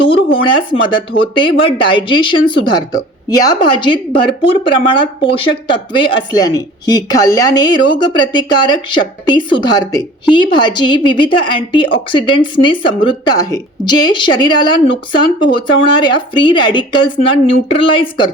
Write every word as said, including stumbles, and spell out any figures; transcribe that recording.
दूर होण्यास मदत होते व डायजेशन सुधारतं. या भाजीत भरपूर प्रमाणात पोषक तत्वे असल्याने ही खाल्ल्याने रोगप्रतिकारक शक्ती सुधारते. ही भाजी विविध अँटीऑक्सिडंट्सने समृद्ध आहे, जे शरीराला नुकसान पोहोचवणाऱ्या फ्री रॅडिकल्सना न्यूट्रलाइज करतं.